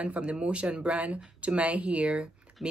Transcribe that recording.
From the Mocean brand to my hair.